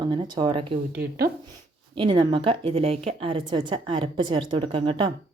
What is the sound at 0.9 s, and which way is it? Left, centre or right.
Speech, right.